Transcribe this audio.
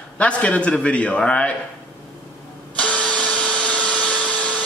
Let's get into the video, all right?